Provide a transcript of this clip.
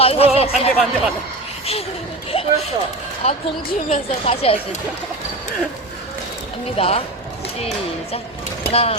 반대 반대 반대. 아, 공 주면서 다시 다시. 갑니다. 시작. 하나.